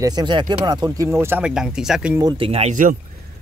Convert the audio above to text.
Để xem xe tiếp đó là thôn Kim Lôi, xã Bạch Đằng, thị xã Kinh Môn, tỉnh Hải Dương.